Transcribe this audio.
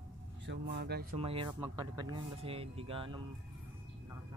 So mga guys, so mahirap magpalipad ngayon kasi di gaano lakas.